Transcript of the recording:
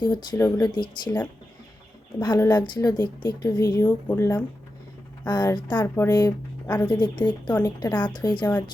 হচ্ছিলো, ওগুলো দেখছিলাম, ভালো লাগছিলো দেখতে, একটু ভিডিও করলাম। আর তারপরে আরতি দেখতে দেখতে অনেকটা রাত হয়ে যাওয়ার।